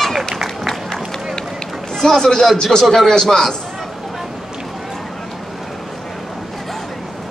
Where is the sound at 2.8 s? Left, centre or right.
Centre.